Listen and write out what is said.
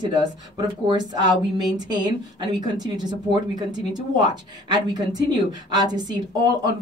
Us. But of course, we maintain and we continue to support, we continue to watch, and we continue to see it all.